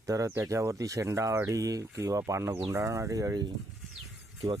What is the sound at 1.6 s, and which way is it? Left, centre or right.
Speech, right.